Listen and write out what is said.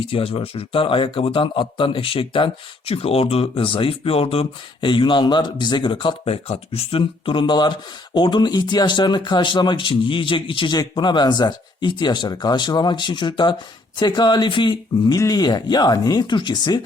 İhtiyacı var çocuklar. Ayakkabıdan, attan, eşekten. Çünkü ordu zayıf bir ordu. Yunanlar bize göre kat be kat üstün durumdalar. Ordunun ihtiyaçlarını karşılamak için yiyecek, içecek, buna benzer ihtiyaçları karşılamak için çocuklar tekalifi milliye, yani Türkçesi.